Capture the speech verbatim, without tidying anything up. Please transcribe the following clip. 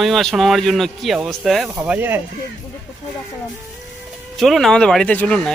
মামিমা সোনামার জন্য কি অবস্থা, ভাবা যায়? চলুন আমাদের বাড়িতে চলুন না।